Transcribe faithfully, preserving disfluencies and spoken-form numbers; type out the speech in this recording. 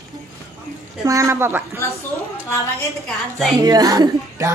Mangan apa, Pak? Lesu, lawangnya dikancing. Iya.